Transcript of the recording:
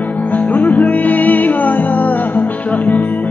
Nun hlui ngaia ṭah.